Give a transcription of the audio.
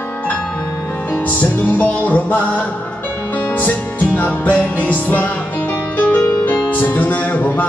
C'est un bon roman, c'est una belle histoire, c'est un roman.